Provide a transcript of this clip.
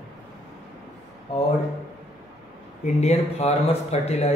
और Indian farmers fertiliser.